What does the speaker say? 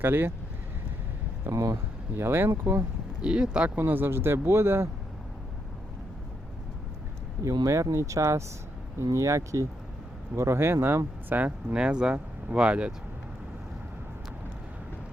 Москалі. Тому ялинку. І так воно завжди буде. І в мирний час, і ніякі вороги нам це не завадять.